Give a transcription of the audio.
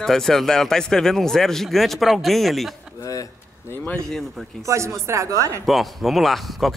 Ela tá escrevendo um zero gigante pra alguém ali. É, nem imagino pra quem seja. Pode mostrar agora? Bom, vamos lá. Qual que